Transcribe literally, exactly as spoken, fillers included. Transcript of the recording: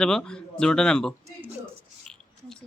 যাবো, দুটোটা নামবো।